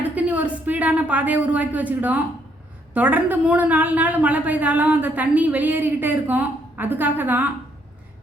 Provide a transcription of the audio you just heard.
அதுக்குன்னு ஒரு ஸ்பீடான பாதையை உருவாக்கி வச்சுக்கிட்டோம். தொடர்ந்து 3-4 நாள் மழை பெய்தாலும் அந்த தண்ணி வெளியேறிக்கிட்டே இருக்கும். அதுக்காக தான்.